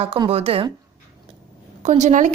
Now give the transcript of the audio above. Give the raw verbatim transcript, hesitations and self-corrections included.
பார்க்கும்போது கொஞ்ச நாளைக்கு.